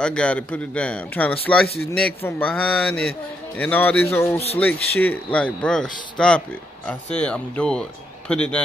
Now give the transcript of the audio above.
I got it. Put it down. Trying to slice his neck from behind and all this old slick shit. Like, bruh, stop it. I said I'm doing it. Put it down.